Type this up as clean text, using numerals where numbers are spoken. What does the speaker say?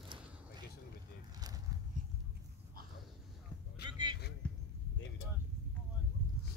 Maar gisteren met David. David.